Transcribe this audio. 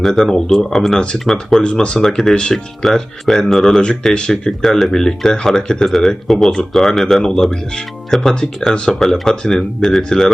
Neden olduğu amino asit metabolizmasındaki değişiklikler ve nörolojik değişikliklerle birlikte hareket ederek bu bozukluğa neden olabilir. Hepatik ensefalopatinin belirtileri.